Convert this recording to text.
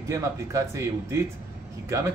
הגיע מאפליקציה ייעודית, היא גם.